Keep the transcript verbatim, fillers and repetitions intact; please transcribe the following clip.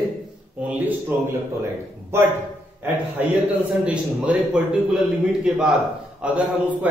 Only strong electrolyte, but at higher concentration, मगर एक particular limit के बाद अगर हम उसको।